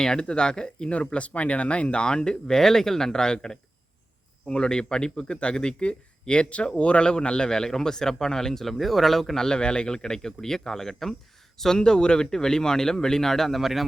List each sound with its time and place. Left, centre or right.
0.0 s a man's voice: left
0.9 s speech: left
2.6 s a man's voice: centre
8.8 s speech: centre
9.5 s a man's voice: left; by 11.8 s centre
11.8 s a man's voice: left
13.5 s speech: centre